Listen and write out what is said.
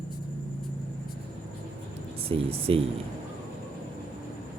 44